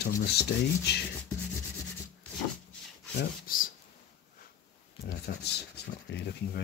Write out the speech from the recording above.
On the stage. Oops. I don't know if it's not really looking very.